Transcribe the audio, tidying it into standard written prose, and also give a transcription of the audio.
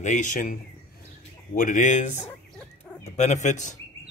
What it is, the benefits.